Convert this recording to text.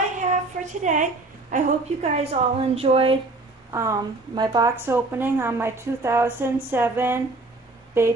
I have for today. I hope you guys all enjoyed my box opening on my 2007 Baby.